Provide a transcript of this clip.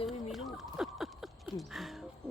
ไม่มีลูก